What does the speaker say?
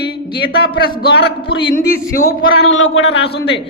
Gita press Gorakhpur Hindi శివపురాణంలో కూడా రాసుంది.